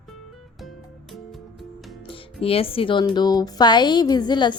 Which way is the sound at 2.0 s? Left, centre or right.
Left.